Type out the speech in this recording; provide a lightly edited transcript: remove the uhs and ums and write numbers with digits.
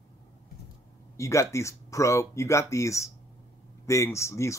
You got these things, these